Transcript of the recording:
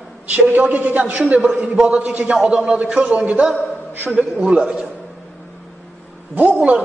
Cherkovga kelgan, shunday bir ibodatga kelgan odamlarning ko'z o'ngida shunday urilar ekan. Bu ular.